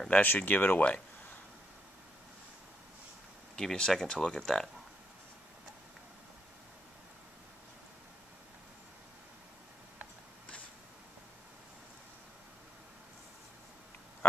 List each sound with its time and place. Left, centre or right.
0.1 s speech: left
3.5 s speech: centre